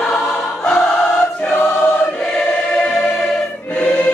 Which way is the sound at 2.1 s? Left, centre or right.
Centre.